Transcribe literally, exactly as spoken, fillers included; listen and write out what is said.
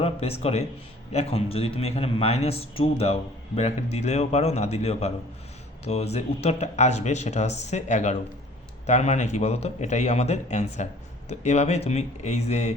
Press করে এখন যদি তুমি এখানে মাইনাস টু দাও, ব্র্যাকেট দিলেও পারো, না দিলেও পারো, তো যে উত্তরটা আসবে সেটা হচ্ছে এগারো। তার মানে কি বলতো, এটাই আমাদের অ্যান্সার। তো এভাবে তুমি এই যে।